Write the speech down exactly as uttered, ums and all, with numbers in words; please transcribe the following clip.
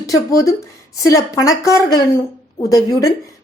போதும் சில பணக்காரர்களின் உதவியுடன்.